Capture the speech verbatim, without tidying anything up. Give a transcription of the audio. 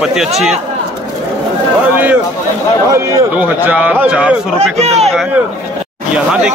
पत्ती अच्छी है। दो हजार चार सौ रुपये क्विंटल बिका है। यहाँ।